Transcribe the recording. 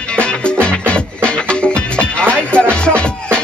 Ай, хорошо.